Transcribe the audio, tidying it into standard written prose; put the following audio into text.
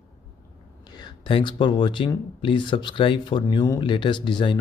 Thanks for watching. Please subscribe for new latest design.